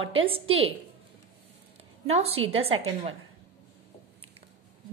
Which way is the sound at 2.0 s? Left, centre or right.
Right.